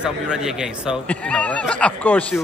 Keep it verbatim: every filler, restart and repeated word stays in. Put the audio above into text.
I'll be ready again. So, you know. Of course you.